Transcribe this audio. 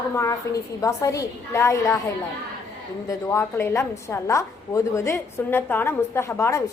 ஆஃபினி ஃபி பஸரி லா இலாஹ இல்லா. இந்த துஆக்களை எல்லாம் இன்ஷா அல்லாஹ் ஓதுவது சுன்னத்தான முஸ்தஹபான.